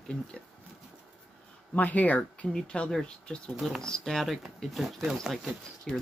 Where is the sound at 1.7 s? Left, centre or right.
Left.